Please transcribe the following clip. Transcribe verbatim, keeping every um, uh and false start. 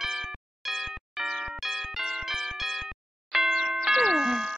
(no speech)